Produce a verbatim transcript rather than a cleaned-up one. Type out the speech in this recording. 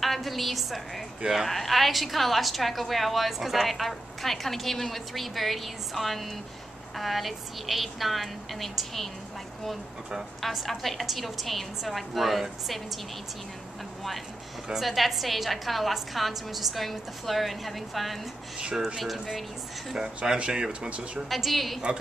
I believe so. Yeah. Yeah. I actually kind of lost track of where I was because Okay. I, I kind of came in with three birdies on, uh, let's see, eight, nine, and then ten. Like, well, Okay. I, was, I played I teed off ten, so like the Right. seventeen, eighteen, and number one. Okay. So at that stage, I kind of lost count and was just going with the flow and having fun, making Sure, sure. birdies. Okay. So I understand you have a twin sister? I do. Okay.